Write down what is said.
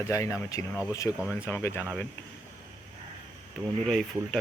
যাই নামে চিনুন, অবশ্যই কমেন্টস আমাকে জানাবেন। তো বন্ধুরা, এই ফুলটা।